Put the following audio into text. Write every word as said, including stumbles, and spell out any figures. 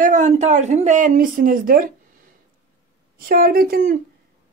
Revan tarifimi beğenmişsinizdir. Şerbetin